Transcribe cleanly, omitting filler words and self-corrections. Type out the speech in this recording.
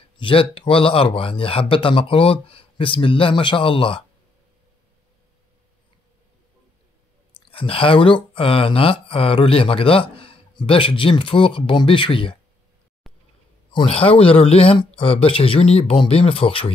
جات ولا أروع، يعني حبتها مقروض بسم الله ما شاء الله. نحاولوا هنا روليهم هكذا باش تجي من فوق bombée شوية، ونحاول نروليهم باش يجوني bombés من فوق شوية.